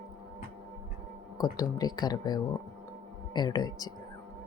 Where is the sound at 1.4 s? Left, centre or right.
Centre.